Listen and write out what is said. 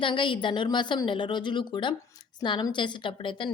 విధంగా ఈ ధనుర్మాసం నెల రోజులు కూడా స్నానం చేసేటప్పుడైతే.